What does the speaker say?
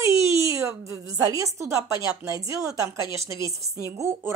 И залез туда, понятное дело, там, конечно, весь в снегу.